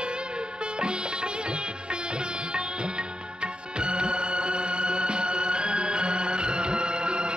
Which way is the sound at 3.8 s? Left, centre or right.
Right.